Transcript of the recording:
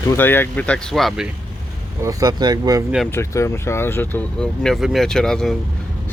Tutaj jakby tak słabiej. Ostatnio jak byłem w Niemczech, to ja myślałem, że to wymiecie razem.